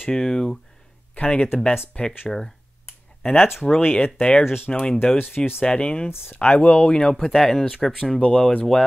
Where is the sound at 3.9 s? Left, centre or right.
Left; by 7.9 s centre.